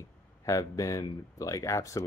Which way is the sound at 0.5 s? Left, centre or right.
Left.